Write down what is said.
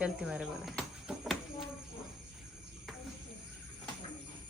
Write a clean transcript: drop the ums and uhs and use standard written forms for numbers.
ಚಲ್ತಿ ಮಾರೆ ಬೋಲೆ.